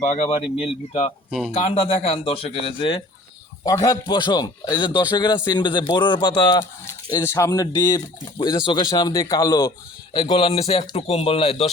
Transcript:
বাঘাবাড়ি milk ভিটা। কানটা দেখান দর্শকের যে অগাধ পশম, এই যে দর্শকেরা চিনবে যে বড়োর পাতা, এই যে সামনের ডিপ, এই যে চোখের সামনে দিয়ে কালো, এই গলার নিচে একটু কম্বল নাই।